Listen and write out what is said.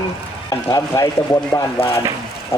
ถามไทยตำบลบ้านวาน